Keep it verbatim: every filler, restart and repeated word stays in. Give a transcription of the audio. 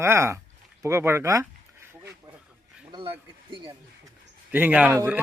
புகைப்பழக்கம் தீங்கானது.